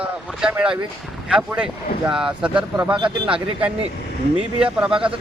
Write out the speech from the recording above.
ऊर्जा मिळावी. यापुढे सदर प्रभागातील नागरिकांनी, मी बी या प्रभागाचं.